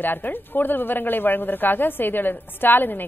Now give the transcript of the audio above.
கூடுதல் விவரங்களை வழங்குவதற்காக செய்தியாளர் ஸ்டாலின்.